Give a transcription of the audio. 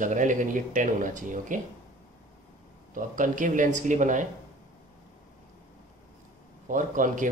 लग रहा है, लेकिन ये 10 होना चाहिए। ओके, तो अब कनकेव लेंस के लिए बनाएं, फॉर कॉनकेव।